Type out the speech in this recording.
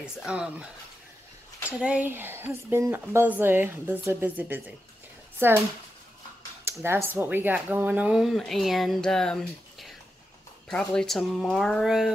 Today has been busy, busy, busy, busy. So that's what we got going on, and probably tomorrow.